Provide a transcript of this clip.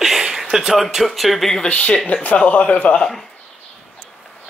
The dog took too big of a shit and it fell over.